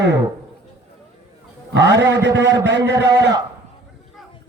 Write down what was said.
ఆరవ జత వారు బయలుదేరావాలా?